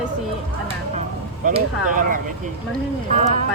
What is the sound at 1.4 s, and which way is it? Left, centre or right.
Speech, right.